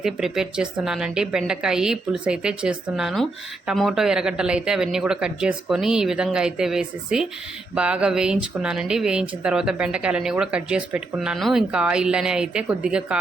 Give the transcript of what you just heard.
Prepare చేస్తున్నానండి. బెండకాయ పులుసు అయితే చేస్తున్నాను. టమోటో ఎర్రగడ్డలు అయితే అవన్నీ కూడా కట్ చేసుకొని ఈ విధంగా అయితే వేసేసి బాగా వేయించుకున్నానండి. వేయించిన తర్వాత బెండకాయలన్నీ కూడా కట్ చేసి పెట్టుకున్నాను. ఇంకా ఆయిల్ అనే అయితే కొద్దిగా.